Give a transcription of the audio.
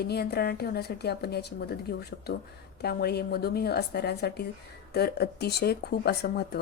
नियंत्रणात ठेवण्यासाठी आपण याची मदत घेऊ शकतो. त्यामुळे हे मधुमेह असणाऱ्यांसाठी तर अतिशय खूप असं महत्त्व.